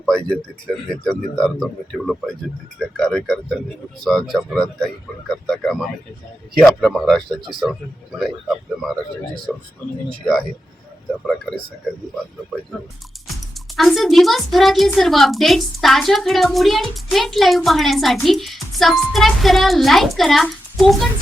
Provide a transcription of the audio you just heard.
पाहिजे, तिथल्या नेत्यांनी तारतम्य ठेवलं पाहिजे, तिथल्या कार्यकर्त्यांनी उत्साहाच्या भरात काही पण करता कामा नये. ही आपल्या महाराष्ट्राची संस्कृती नाही. आपल्या महाराष्ट्राची संस्कृती जी आहे त्या प्रकारे सगळ्यांनी वागलं पाहिजे. आमचे दिवसभरातले सर्व अपडेट्स, ताज्या घडामोडी आणि थेट लाईव्ह पाहण्यासाठी सबस्क्राईब करा, लाईक करा कोकण.